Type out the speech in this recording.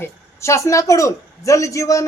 शासनाकडून जलजीवन.